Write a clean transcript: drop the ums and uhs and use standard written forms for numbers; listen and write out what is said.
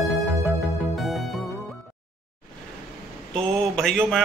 तो भाइयों मैं